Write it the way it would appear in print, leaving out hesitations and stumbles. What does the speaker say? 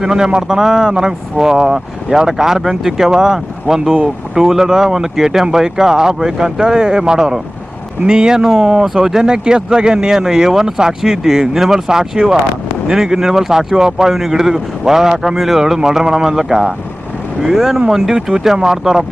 ಇನ್ನೊಂದು ಏನು ಮಾಡ್ತಾನ, ನನಗೆ ಎರಡು ಕಾರ್ ಬೆನ್ ತಿಕ್ಕ್ಯಾವ, ಒಂದು ಟೂ ವೀಲರ, ಒಂದು KTM ಬೈಕ, ಆ ಬೈಕ್ ಅಂತೇಳಿ ಮಾಡೋರು. ನೀ ಏನು ಸೌಜನ್ಯ ಕೇಸ್ದಾಗ ನೀ ಏನು A1 ಸಾಕ್ಷಿ ಇದ್ದಿ? ನಿನ್ನ ಬಲ್ಲಿ ಸಾಕ್ಷಿವ, ನಿನಗೆ ನಿನ್ನ ಬಲ್ಲಿ ಸಾಕ್ಷಿವಪ್ಪ, ಇವ್ನಿಗೆ ಹಿಡಿದು ಒಳಗೆ ಹಾಕಮ್ಮ, ಇಲ್ಲಿ ಹಿಡಿದು ಮರ್ಡರ್ ಮಾಡಮ್ಮ ಅನ್ಲಕ್ಕ. ಏನು ಮಂದಿಗೆ ಚೂತೆ ಮಾಡ್ತಾರಪ್ಪ.